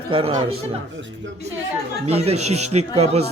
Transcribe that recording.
Karın ağrısına. Mide şişlik, kabız.